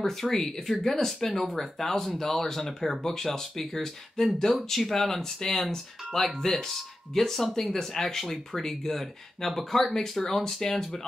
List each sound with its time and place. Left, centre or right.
0.0 s speech: centre